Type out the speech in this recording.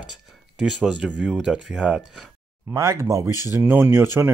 This was the view that we had. Magma, which is a non-Newtonian.